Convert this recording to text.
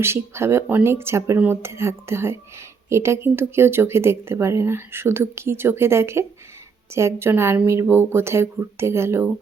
মানসিকভাবে অনেক চাপের মধ্যে থাকতে হয়। এটা কিন্তু কেউ চোখে দেখতে পারে না। শুধু কী চোখে দেখে যে একজন আর্মির বউ কোথায় ঘুরতে গেল।